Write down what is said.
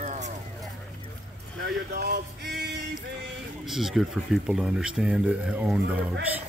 Now your dog's easy. This is good for people to understand that own dogs.